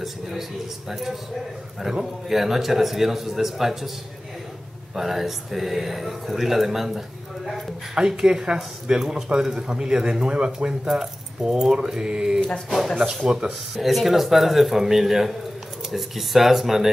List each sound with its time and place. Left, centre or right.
0.0 s a man's voice: centre
4.9 s speech: centre
7.9 s a man's voice: centre
12.4 s speech: left
12.6 s speech: centre
13.2 s a man's voice: centre
13.7 s speech: centre